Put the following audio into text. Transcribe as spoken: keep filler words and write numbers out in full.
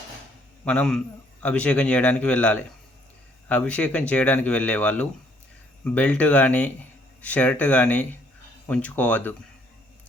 మనం అభిషేకం చేయడానికి వెళ్ళాలి. అభిషేకం చేయడానికి వెళ్ళే వాళ్ళు బెల్ట్ కానీ షర్ట్ కానీ ఉంచుకోవద్దు.